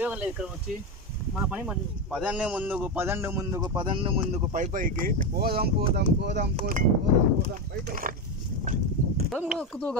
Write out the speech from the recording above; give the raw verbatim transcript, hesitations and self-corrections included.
ఉపయోగం లేదు ఇక్కడ వచ్చి మన పని మన. పదండి ముందుకు, పదండి ముందుకు, పదండి ముందుకు, పై పైకి పోదాం పోదాం పోదాం పోదాం పోదాం పోదాం పై పైకి. ఎక్కుతూ.